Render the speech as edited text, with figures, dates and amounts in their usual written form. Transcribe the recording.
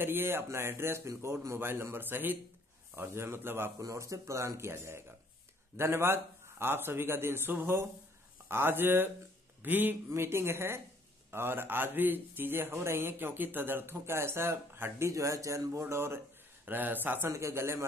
करिए अपना address, pin code, mobile number सहित, और जो है मतलब आपको नोट्स प्रदान किया जाएगा। धन्यवाद, आप सभी का दिन शुभ हो। आज भी मीटिंग है और आज भी चीजें हो रही हैं, क्योंकि तदर्थों का ऐसा हड्डी जो है चयन बोर्ड और शासन के गले में।